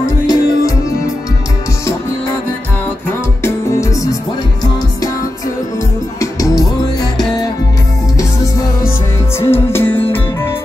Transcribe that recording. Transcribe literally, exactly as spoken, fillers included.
You. Show me love and I'll come through. This is what it comes down to. Oh yeah. This is what I'll say to you.